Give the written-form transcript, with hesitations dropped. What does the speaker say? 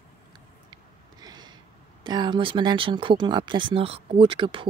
Da muss man dann schon gucken, ob das noch gut gepolert